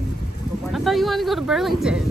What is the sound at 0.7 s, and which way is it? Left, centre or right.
Speech, centre.